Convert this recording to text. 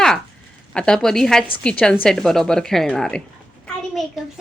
आता परी ह्याच किचन सेट बरोबर खेळणार आहे. आणि मेकअप.